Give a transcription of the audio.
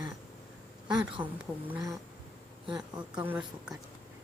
รหัสของผมนะฮะ เนี่ยกล้องไม่โฟกัส